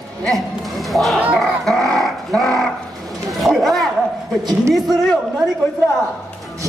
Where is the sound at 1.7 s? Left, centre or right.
Centre.